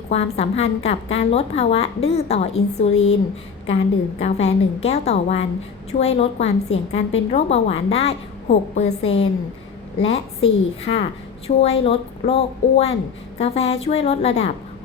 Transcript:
ความสัมพันธ์กับการลดภาวะดื้อต่ออินซูลิน การดื่มกาแฟ 1 แก้วต่อวัน ช่วยลดความเสี่ยงการเป็นโรคเบาหวานได้ 6%และ 4 ค่ะ ช่วยลดโรคอ้วน กาแฟช่วยลดระดับ